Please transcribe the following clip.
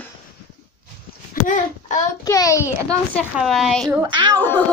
Oké, dan zeggen wij. Auw!